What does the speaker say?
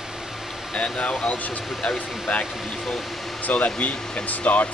And now I'll just put everything back to default so that we can start.